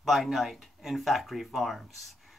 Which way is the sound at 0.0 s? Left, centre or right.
Centre.